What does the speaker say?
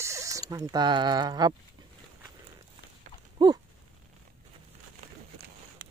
Mantap.